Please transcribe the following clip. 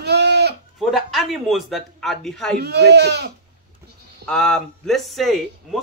For the animals that are dehydrated, let's say most